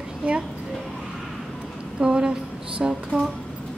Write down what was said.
Here, go to circle.